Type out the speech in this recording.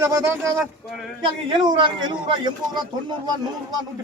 70 ரூபா, 70 ரூபா, 80 ரூபா, 90 ரூபா, 100 ரூபா, 100.